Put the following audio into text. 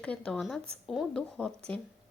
Донатс у духовці.